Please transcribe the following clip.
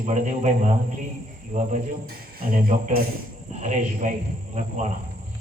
બળદેવભાઈ મહામંત્રી યુવા ભાજપ અને ડૉક્ટર હરેશભાઈ મકવાણા.